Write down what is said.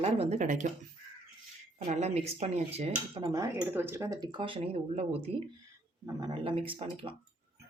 Colour வந்து கிடைக்கும். இப்போ நல்லா மிக்ஸ் பண்ணியாச்சு. இப்போ நம்ம எடுத்து வச்சுருக்க அந்த டிகாஷனையும் இது உள்ளே ஊற்றி நம்ம நல்லா மிக்ஸ் பண்ணிக்கலாம்.